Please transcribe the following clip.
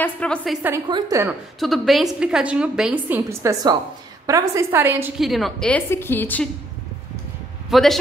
Para vocês estarem cortando. Tudo bem explicadinho, bem simples, pessoal. Para vocês estarem adquirindo esse kit, vou deixar